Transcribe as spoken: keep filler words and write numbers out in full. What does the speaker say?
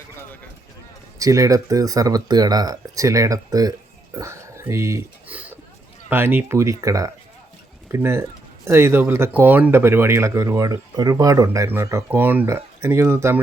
ചിലയിടത്ത് സർബത്ത് കട, ചിലയിടത്ത് ഈ പാനിപ്പൂരിക്കട, പിന്നെ ഇതേപോലത്തെ കോണിന്റെ പരിപാടികളൊക്കെ ഒരുപാട് ഒരുപാടുണ്ടായിരുന്നു കേട്ടോ. കോണിന്റെ, എനിക്ക് തോന്നുന്നു തമിഴ്.